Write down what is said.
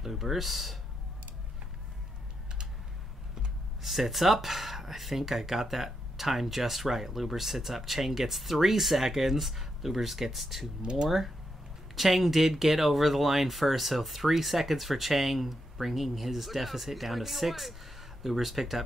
Lubbers sits up. I think I got that time just right. Lubbers sits up. Chang gets 3 seconds. Lubbers gets 2 more. Chang did get over the line first, so 3 seconds for Chang, bringing his deficit down to 6. Lubbers picked up